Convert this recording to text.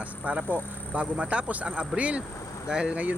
Para po bago matapos ang Abril, dahil ngayon